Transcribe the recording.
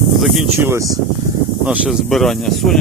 Закінчилось наше збирання.